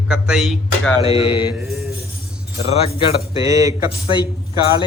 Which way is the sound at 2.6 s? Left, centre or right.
Centre.